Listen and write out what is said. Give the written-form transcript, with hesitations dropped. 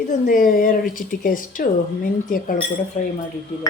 ಇದೊಂದು 2 ಚಿಟಿಕೆಯಷ್ಟು ಮೆಂತ್ಯ ಕಾಳು ಕೂಡ ಫ್ರೈ ಮಾಡಿ ಇಟ್ಟಿದ್ದೇನೆ.